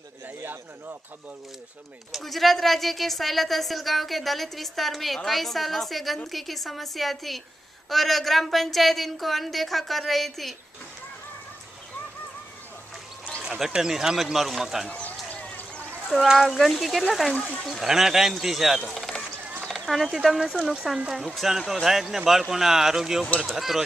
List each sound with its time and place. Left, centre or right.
0.4 s speech: right
2.1 s speech: centre
13.4 s speech: centre
14.9 s a sound: left
16.1 s speech: centre
17.3 s speech: left
17.6 s speech: centre
19.6 s a sound: centre
20.9 s speech: centre